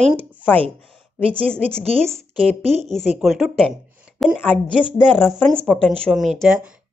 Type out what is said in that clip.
0.5, which gives Kp is equal to 10. Then adjust the reference potentiometer.